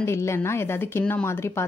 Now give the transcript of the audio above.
இல்லைன்னா ஏதாவது கிண்ணம் மாதிரி.